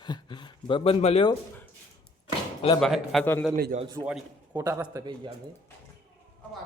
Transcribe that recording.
ભાઈબંધ મળ્યો. એટલે ભાઈ, આ તો અંદર નહીં જવાનું, સોરી, ખોટા રસ્તે પઈ ગયા અમે.